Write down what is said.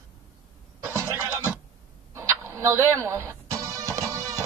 Nos vemos.